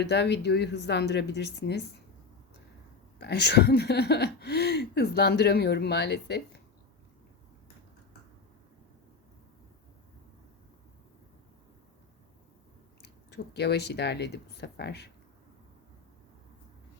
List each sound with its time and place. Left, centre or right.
0.0 s a woman's voice: left
3.2 s speech: left
13.3 s speech: left